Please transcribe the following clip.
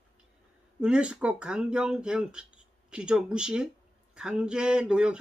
유네스코 강경 대응 기조 무시, 강제 노역.